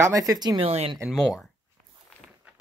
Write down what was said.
Got my 50 million and more.